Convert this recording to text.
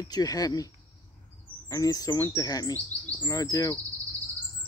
You help me. I need someone to help me. What do I do?